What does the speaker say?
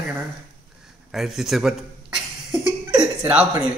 சரி, ஆஃப் பண்ணிடு.